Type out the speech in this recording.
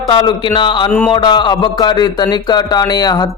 ತಾಲೂಕಿನ ಅನ್ಮೋಡ ಅಬಕಾರಿ ತನಿಖಾ ಠಾಣೆಯ.